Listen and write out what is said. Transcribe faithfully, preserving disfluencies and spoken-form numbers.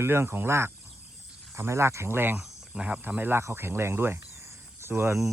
เรื่องของราก ทำให้รากแข็งแรงนะครับทำให้รากเขาแข็งแรงด้วย ส่วน